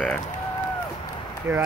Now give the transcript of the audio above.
Here.